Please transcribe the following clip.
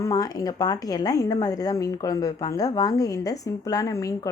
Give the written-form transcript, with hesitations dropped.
அம்மா, எங்கள் பாட்டி எல்லாம் இந்த மாதிரி தான் மீன் குழம்பு வைப்பாங்க. வாங்க இந்த சிம்பிளான மீன் குழம்பு.